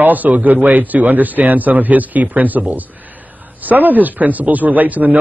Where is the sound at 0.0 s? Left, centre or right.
Right.